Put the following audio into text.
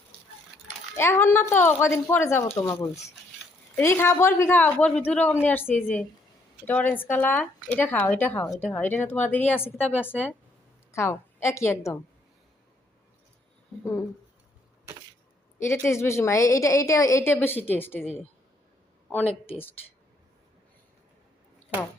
এখন না তো, কদিন পরে যাবো তোমা বলছি। এই খাও, বরফি খাও, বরফি দু রকম নিয়ে আসছি। এই যে এটা অরেঞ্জ কালার, এটা খাও, এটা খাও, এটা খাও। এটা না তোমাদের ইয়ে আছে, কিতাবে আছে, খাও, একই একদম। এটা টেস্ট বেশি মা, এইটা বেশি টেস্ট, এই যে অনেক টেস্ট, খাও।